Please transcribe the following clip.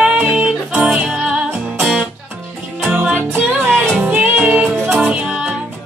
For ya. You know I'd do anything for ya.